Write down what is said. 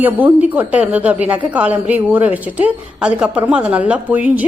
நீங்கள் பூந்தி கொட்டை இருந்தது அப்படின்னாக்கா காலம்பரி ஊற வச்சுட்டு அதுக்கப்புறமா அதை நல்லா புழிஞ்சு.